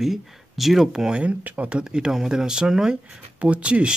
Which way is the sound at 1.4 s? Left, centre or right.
Right.